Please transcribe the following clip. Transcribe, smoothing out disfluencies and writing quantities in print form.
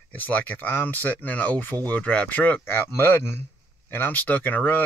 It's like if I'm sitting in an old four-wheel drive truck out mudding and I'm stuck in a rut,